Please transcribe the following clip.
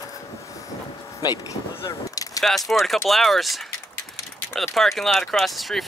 Maybe. Fast forward a couple hours, we're in the parking lot across the street.